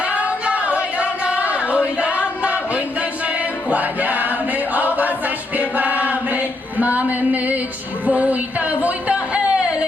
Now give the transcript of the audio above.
Dana, oj dana, oj dana, pięknie się kłaniamy, o was zaśpiewamy. Mamy my ci wójta, wójta.